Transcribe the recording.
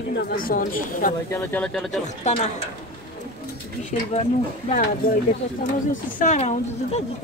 چلو، چلو، چلو، چلو۔